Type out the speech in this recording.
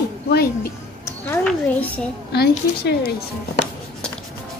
Why? I'll erase it. Ah, here's your eraser.